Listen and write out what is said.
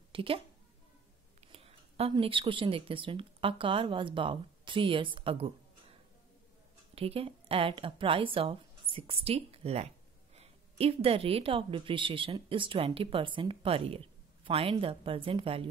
ठीक है, अब next question देखते हैं student. A car was bought 3 years ago, ठीक है, at a price of 60 lakh. If the rate of depreciation is 20% per year, find the present value.